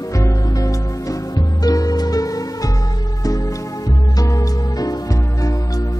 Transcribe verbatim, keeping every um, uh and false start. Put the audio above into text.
(no speech)